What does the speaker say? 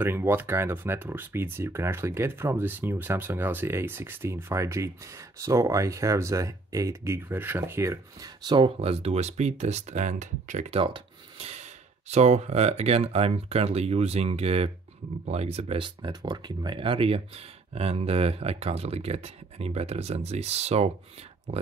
What kind of network speeds you can actually get from this new Samsung Galaxy A16 5G. So I have the 8 gig version here. So let's do a speed test and check it out. So again, I'm currently using like the best network in my area, and I can't really get any better than this. So